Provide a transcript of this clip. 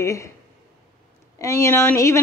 And you know, and even